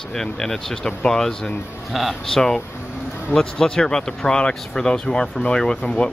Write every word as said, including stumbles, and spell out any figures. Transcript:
And, and it's just a buzz. And Huh. so let's let's hear about the products for those who aren't familiar with them. What